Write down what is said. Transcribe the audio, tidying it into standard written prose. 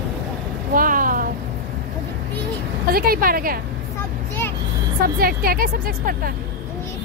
ꯋꯥꯎ! ꯍꯧꯖꯤꯛ ꯀꯩ ꯄꯥꯔꯒꯦ? सब्जेक्ट। सब्जेक्ट क्या क्या सब्जेक्ट्स पढ़ता है? इंग्लिश।